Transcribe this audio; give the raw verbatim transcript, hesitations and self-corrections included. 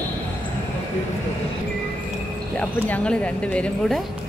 അപ്പം ഞങ്ങൾ രണ്ടുപേരും കൂടെ.